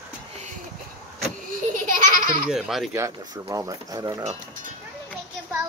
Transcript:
Pretty good. I might have gotten it for a moment. I don't know.